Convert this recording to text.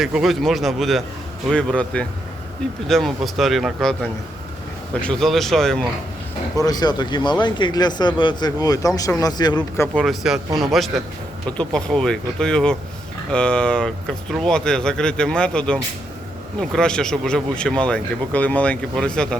Когось можна буде вибрати. І підемо по старій накатані. Так що залишаємо поросяток і маленьких для себе оцих двоє. Там ще в нас є групка поросят. Воно, бачите, ото паховик, ото його каструвати закритим методом. Ну, краще, щоб вже був ще маленький, бо коли маленькі поросята,